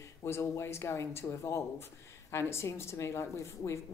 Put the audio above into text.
was always going to evolve. And it seems to me like we've